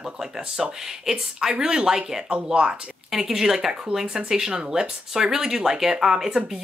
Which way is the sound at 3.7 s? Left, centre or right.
Right.